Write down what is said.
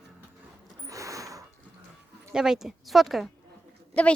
Давайте, сфоткаю. Давай.